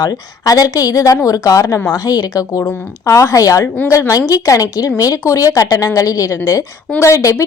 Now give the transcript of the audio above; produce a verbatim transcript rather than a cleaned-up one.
அதற்கு இதுதான் ஒரு காரணமாக இருக்கக்கூடும். ஆகையால் உங்கள் வங்கி கணக்கில் மேற்கூறிய கட்டணங்களில் இருந்து உங்கள் டெபிட்.